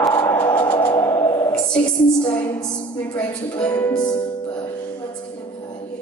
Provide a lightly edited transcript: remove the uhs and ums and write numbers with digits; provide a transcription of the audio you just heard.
Sticks and stones may break your bones, but words can never hurt you.